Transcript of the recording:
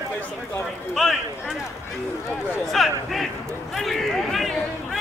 Set.